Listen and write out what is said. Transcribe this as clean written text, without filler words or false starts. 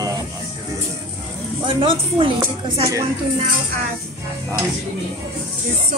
Well, not fully, because I want to now add the